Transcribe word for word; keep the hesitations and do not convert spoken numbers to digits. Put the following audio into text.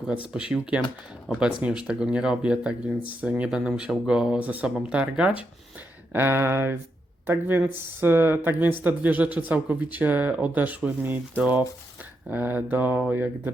Akurat z posiłkiem. Obecnie już tego nie robię, tak więc nie będę musiał go ze sobą targać. E, Tak więc, e, tak więc te dwie rzeczy całkowicie odeszły mi do, e, do jak gdyby.